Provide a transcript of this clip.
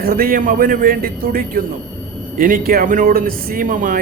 ഹൃദയം അവനു വേണ്ടി തുടിക്കുന്നു. എനിക്ക് അവനോട് നിസ്സീമമായ